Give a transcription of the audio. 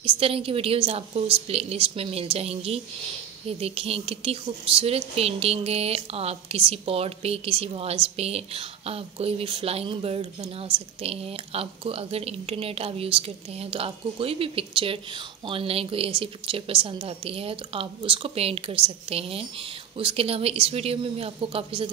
इस तरह की वीडियोस आपको उस प्लेलिस्ट में मिल जाएंगी। ये देखें कितनी खूबसूरत पेंटिंग है। आप किसी पॉट पे, किसी वाज पे आप कोई भी फ्लाइंग बर्ड बना सकते हैं। आपको अगर इंटरनेट आप यूज़ करते हैं तो आपको कोई भी पिक्चर ऑनलाइन कोई ऐसी पिक्चर पसंद आती है तो आप उसको पेंट कर सकते हैं। उसके अलावा इस वीडियो में मैं आपको काफ़ी ज़्यादा।